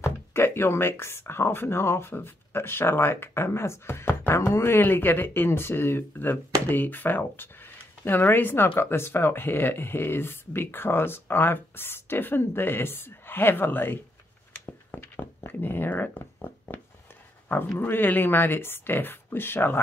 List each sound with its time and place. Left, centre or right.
0.0 s speech: left
15.1 s speech: left